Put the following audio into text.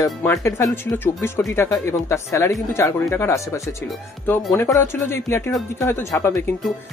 Market value ছিল 24 কোটি টাকা এবং তার স্যালারি কিন্তু 4 কোটি টাকার আশেপাশে ছিল। তো মনে করা হচ্ছিল যে এই প্লেয়ারটির দিকে হয়তো ঝাঁপাবে, কিন্তু